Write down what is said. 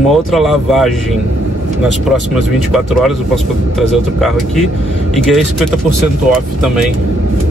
Uma outra lavagem nas próximas 24 horas, eu posso trazer outro carro aqui. E ganhei 50% off também.